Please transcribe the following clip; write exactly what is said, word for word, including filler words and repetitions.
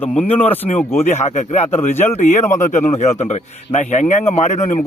ಮುಂದಿನ ವರ್ಷ ನೀವು ಗೋಧಿ ಹಾಕಕ್ರಿ, ಆ ಥರ ರಿಸಲ್ಟ್ ಏನು ಬಂದೈತಿ ಅನ್ನೋದು ಹೇಳ್ತೇನೆ ರೀ. ನಾ ಹೆಂಗೆ ಹೆಂಗೆ ಮಾಡಿನೂ ನಿಮ್ಗೆ.